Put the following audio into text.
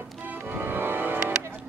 (no speech)